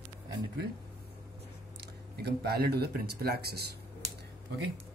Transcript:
And it will become parallel to the principal axis. Okay.